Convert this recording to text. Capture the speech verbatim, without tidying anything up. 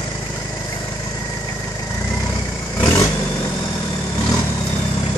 (no speech)